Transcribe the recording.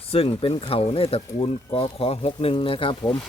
ซึ่งเป็นเขาในตระกูลกข61นะครับผม